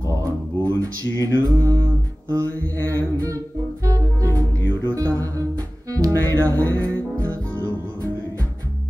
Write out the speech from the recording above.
Còn buồn chi nữa hỡi em, tình yêu đôi ta nay đã hết thật rồi.